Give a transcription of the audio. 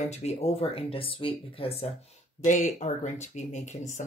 Going to be over in this week because they are going to be making some.